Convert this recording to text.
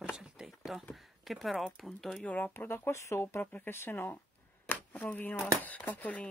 C'è il tetto, che però appunto io lo apro da qua sopra perché sennò rovino la scatolina.